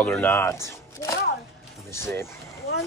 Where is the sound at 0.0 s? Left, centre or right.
Centre.